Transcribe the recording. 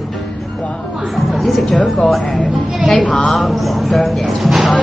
哇！頭先食咗一個雞扒黃薑椰菜。